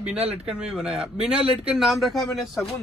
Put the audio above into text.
बिना लटकन में भी बनाया, बिना लटकन नाम रखा मैंने शगुन।